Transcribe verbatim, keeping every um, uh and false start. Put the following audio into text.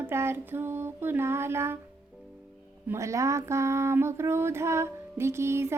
प्रार्थू कुणाला. मला काम क्रोधा दिकी.